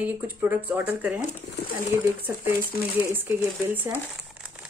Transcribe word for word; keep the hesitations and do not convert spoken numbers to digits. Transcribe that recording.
ये कुछ products order करे हैं एंड ये देख सकते हैं इसमें ये इसके ये बिल्स हैं।